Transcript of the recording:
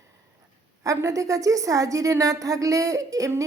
আপনাদের কাছে শাহজিরে না থাকলে এমনি